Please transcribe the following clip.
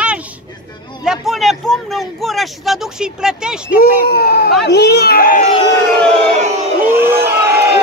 Le pune pumnul în gură și se duc și îi plătește pe...